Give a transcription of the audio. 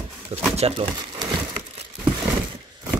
Cực kỳ chất luôn.